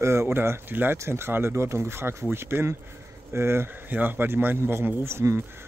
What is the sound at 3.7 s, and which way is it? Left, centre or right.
Speech, right.